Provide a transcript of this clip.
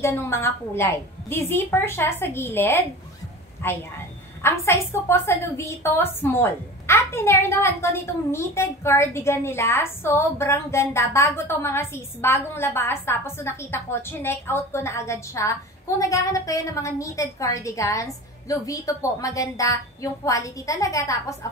Ganung mga kulay. Di-zipper siya sa gilid. Ayan. Ang size ko po sa Lovito, small. At tinernohan ko nitong knitted cardigan nila. Sobrang ganda. Bago to mga sis, bagong labas. Tapos so nakita ko, chinek out ko na agad siya. Kung naghahanap kayo ng mga knitted cardigans, Lovito po, maganda yung quality talaga. Tapos